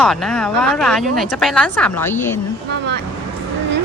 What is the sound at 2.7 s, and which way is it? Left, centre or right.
Vehicle, right.